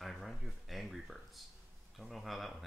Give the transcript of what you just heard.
I remind you of Angry Birds. Don't know how that one